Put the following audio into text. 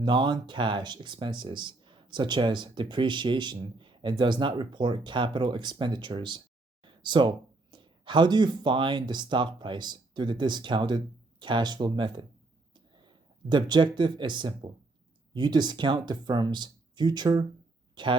Non-cash expenses such as depreciation and does not report capital expenditures. So, how do you find the stock price through the discounted cash flow method? The objective is simple. You discount the firm's future cash